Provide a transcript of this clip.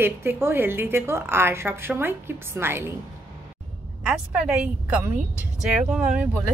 Safe থেকো, healthy থেকো, আর সবসময় keep smiling. As per I commit, যেরকম আমি বলে।